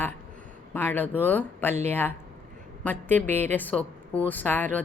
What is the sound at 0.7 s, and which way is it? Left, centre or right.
Speech, centre.